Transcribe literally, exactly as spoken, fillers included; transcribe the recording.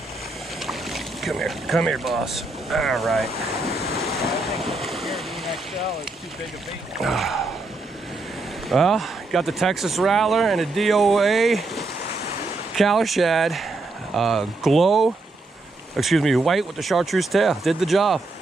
Come here, come here, boss. All right. I think the Carabine X L is too big a bait. Well, got the Texas Rattler and a D O A Calishad, uh, glow, excuse me, white with the chartreuse tail. Did the job.